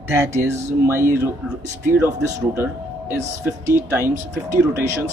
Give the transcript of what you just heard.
That is, my speed of this rotor is 50 times 50 rotations.